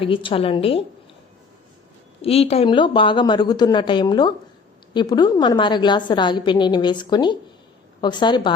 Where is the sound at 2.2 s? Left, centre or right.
Left.